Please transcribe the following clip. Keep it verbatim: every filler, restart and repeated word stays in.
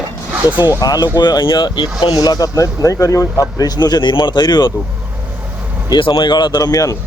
તો શું આ લોકોએ અહીંયા એક પણ મુલાકાત નહીં નહીં કરી હોય? આ બ્રિજનું જે નિર્માણ થઈ રહ્યું હતું એ સમયગાળા દરમિયાન?